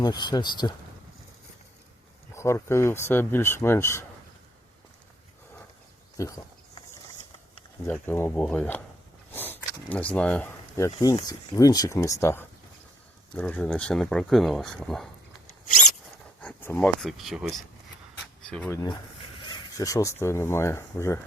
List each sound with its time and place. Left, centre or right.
0.0 s speech: centre
2.3 s speech: centre
6.1 s a sound: centre
7.9 s speech: centre
9.3 s a sound: centre
10.9 s speech: centre
16.4 s speech: centre
19.5 s speech: centre